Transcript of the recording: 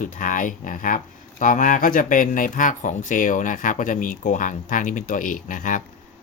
สุดท้ายนะครับ ต่อมาก็จะเป็นในภาคของเซลล์นะครับ ก็จะมีโกหังภาคนี้เป็นตัวเอกนะครับ